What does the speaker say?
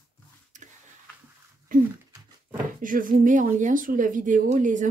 Je vous mets en lien sous la vidéo les